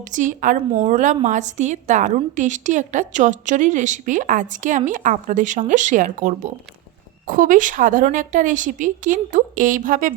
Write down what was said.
সবজি আর মৌরলা মাছ দিয়ে দারুণ টেস্টি একটা চচ্চড়ির রেসিপি আজকে আমি আপনাদের সঙ্গে শেয়ার করব। খুবই সাধারণ একটা রেসিপি, কিন্তু এইভাবে।